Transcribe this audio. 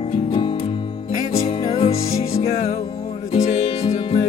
And she knows she's got what it takes to make.